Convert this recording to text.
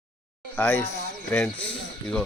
Hi friends, ego.